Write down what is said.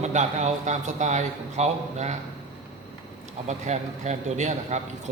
มาดัดเอาตามสไตล์ของเขานะ เอามาแทนตัวเนี้ยนะครับอีก